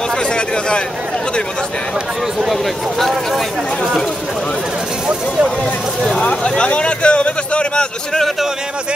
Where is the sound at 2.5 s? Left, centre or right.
Centre.